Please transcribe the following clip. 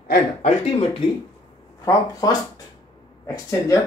And ultimately from first exchanger.